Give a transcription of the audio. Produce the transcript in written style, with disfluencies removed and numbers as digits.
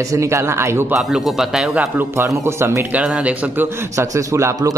कैसे निकालना I hope आप लोग को पता ही होगा। आप लोग फॉर्म को सबमिट कर देना, देख सकते हो सक्सेसफुल आप लोग।